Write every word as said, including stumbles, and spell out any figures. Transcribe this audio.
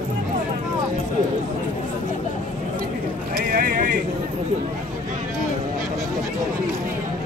Ahí, ahí, ahí.